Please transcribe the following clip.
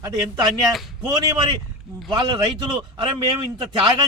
అంటే ఎంత అన్యాయం. పోనీ మరి వాళ్ళ రైతులు అరే మేము ఇంత త్యాగం.